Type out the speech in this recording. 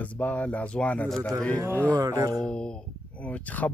جذبه لا ځوانه ده دغې او.